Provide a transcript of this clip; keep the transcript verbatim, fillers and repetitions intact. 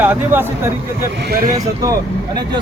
આદિવાસી તરીકે જે પહેરવેશ હતો અને જે.